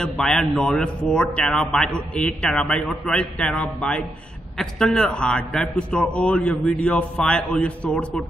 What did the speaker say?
Buy a normal 4 terabyte or 8 terabyte or 12 terabyte external hard drive to store all your video file or your source code.